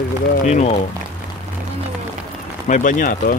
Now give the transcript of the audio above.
Di nuovo. Ma è bagnato, eh?